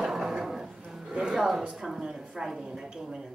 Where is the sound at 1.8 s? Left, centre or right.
Centre.